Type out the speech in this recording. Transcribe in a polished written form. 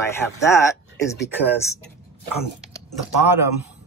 I have that is because on the bottom